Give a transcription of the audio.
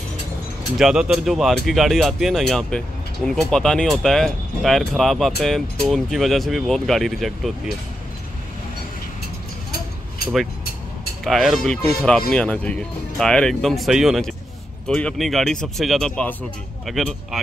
ज़्यादातर जो बाहर की गाड़ी आती है ना यहाँ पे, उनको पता नहीं होता है, टायर ख़राब आते हैं, तो उनकी वजह से भी बहुत गाड़ी रिजेक्ट होती है। तो भाई टायर बिल्कुल ख़राब नहीं आना चाहिए, टायर एकदम सही होना चाहिए, तो ही अपनी गाड़ी सबसे ज़्यादा पास होगी। अगर।